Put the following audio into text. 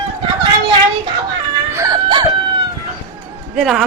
আমি খাবো।